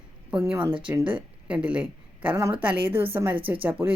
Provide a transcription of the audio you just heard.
പൊങ്ങി വന്നിട്ടുണ്ട്, കണ്ടില്ലേ? കാരണം നമ്മൾ തലേ ദിവസം അരച്ച് വെച്ചാൽ പോലും.